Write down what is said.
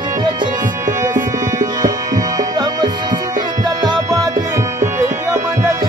کې چې رسېږي. دا محسوسې دې تل آباد وي، ریډیو منلې.